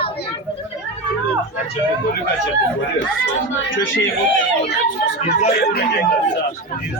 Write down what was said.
Kaçırdı golü, kaçırdı golü. Köşeyi vur. Köşeye vuracak.